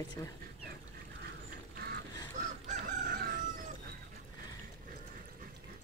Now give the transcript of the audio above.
Этими.